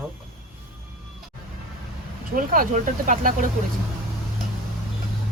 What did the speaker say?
ঝোল খাও, ঝোলটা তো পাতলা করে করেছি।